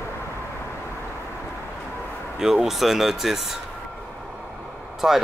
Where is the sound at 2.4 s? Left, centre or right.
Centre.